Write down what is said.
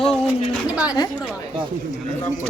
ഇനി ബാ, കൂടെ വാ.